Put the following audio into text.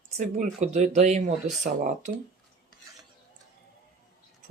Цибульку додаємо до салату.